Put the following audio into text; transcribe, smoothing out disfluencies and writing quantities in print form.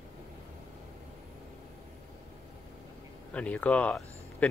อันนี้ก็เป็น